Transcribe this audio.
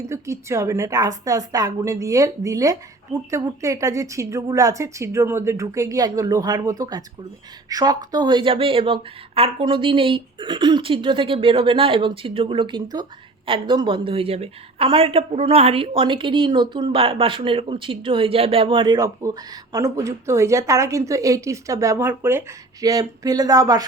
কিন্তু কিচ্ছু হবে না। এটা আস্তে আস্তে আগুনে দিয়ে দিলে পুড়তে পুড়তে এটা যে ছিদ্রগুলো আছে ছিদ্রর মধ্যে ঢুকে গিয়ে একদম লোহার মতো কাজ করবে, শক্ত হয়ে যাবে এবং আর কোনো দিন এই ছিদ্র থেকে বেরোবে না এবং ছিদ্রগুলো কিন্তু একদম বন্ধ হয়ে যাবে। আমার একটা পুরনো হাঁড়ি, অনেকেরই নতুন বাসন এরকম ছিদ্র হয়ে যায়, ব্যবহারের অনুপযুক্ত হয়ে যায়, তারা কিন্তু এই টিপসটা ব্যবহার করে সে ফেলে দেওয়া বাসন।